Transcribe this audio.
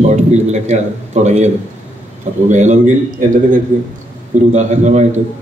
Short ഫിലിമിലൊക്കെയാണ് തുടങ്ങിയത്. അപ്പോൾ വേണമെങ്കിൽ എന്നെ നിങ്ങൾക്ക് ഒരു ഉദാഹരണമായിട്ട്.